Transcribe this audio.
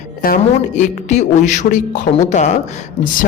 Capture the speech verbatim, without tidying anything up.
এমন একটি ঐশ্বরিক ক্ষমতা। যা।